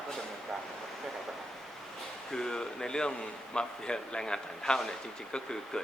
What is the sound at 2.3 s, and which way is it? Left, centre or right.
Speech, centre.